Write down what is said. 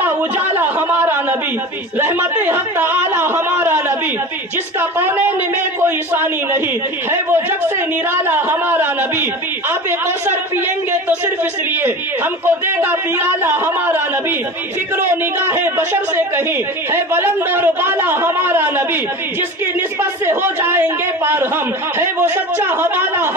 उजाला हमारा नबी, रहमत हक तआला हमारा नबी, जिसका कौनैन में कोई सानी नहीं है, वो जग से निराला हमारा नबी। आप कौसर पिएंगे तो सिर्फ इसलिए हमको देगा पियाला हमारा नबी। फिक्रो निगाहे बशर से कहीं है बुलंद और बाला हमारा नबी, जिसकी निस्बत से हो जाएंगे पार हम, है वो सच्चा हवाला।